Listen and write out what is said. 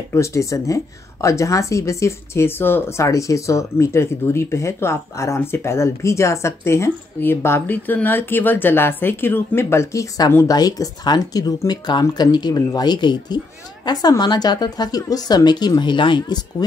Metro station है और जहाँ से वह सिर्फ 600 650 मीटर की दूरी पे है, तो आप आराम से पैदल भी जा सकते हैं। तो ये बावड़ी तो न केवल जलाशय के रूप में बल्कि एक सामुदायिक स्थान के रूप में काम करने के लिए बनवाई गई थी। ऐसा माना जाता था कि उस समय की महिलाएं इस कुएं